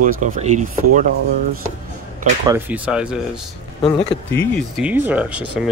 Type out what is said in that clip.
It's going for $84. Got quite a few sizes. And look at these. These are actually some